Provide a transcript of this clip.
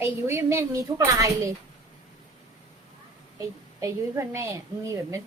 ไอ้ยุ้ยแม่งมีทุกลายเลย ไอ้ยุ้ยเพื่อนแม่มันมีแบบนี้